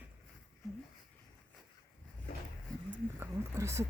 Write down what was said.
Така от красота.